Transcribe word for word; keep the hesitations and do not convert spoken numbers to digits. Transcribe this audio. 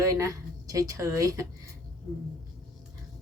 เลยนะ เฉยๆอืม